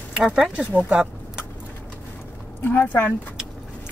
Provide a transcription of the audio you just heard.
Our friend just woke up. Hi, friend.